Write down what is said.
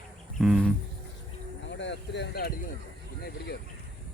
അങ്ങോട്ട് ഒത്തിരി അങ്ങോട്ട് അടിക്കുന്നില്ല, പിന്നെ പിടിക്കാറ്.